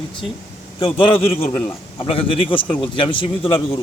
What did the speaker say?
দিচ্ছি, কেউ দরাদরি করবেন না। আপনার কাছে রিকোয়েস্ট করে বলছি, আমি সীমিত লাভে গরু।